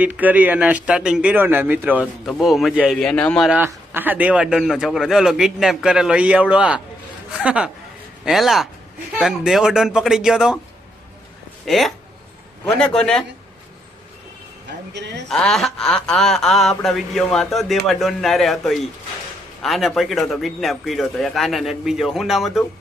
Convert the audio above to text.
કરી અને સ્ટાર્ટિંગ કર્યો ને મિત્રો, તો બહુ મજા આવી. અને અમારા આ દેવા ડોન નો છોકરો જો કિડનેપ કરેલો ઈ આવડો આ. હેલા, તને દેવો ડોન પકડી ગયો તો? એ કોને કોને? આ આપણા વિડીયોમાં હતો, દેવા ડોન ના રે હતો ઈ. આને પકડ્યો તો, કિડનેપ કર્યો તો એક આને ને એક બીજો, શું નામ હતું?